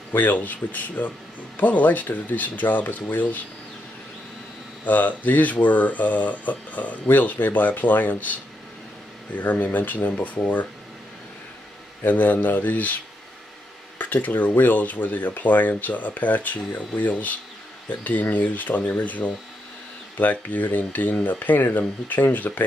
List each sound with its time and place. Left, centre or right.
0.1 s speech: left
4.8 s speech: left
12.0 s speech: left
13.9 s speech: left